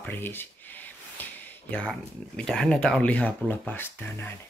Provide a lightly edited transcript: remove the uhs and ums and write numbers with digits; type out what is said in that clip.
Riisi. Ja mitähän näitä on, lihapullapastaa näin.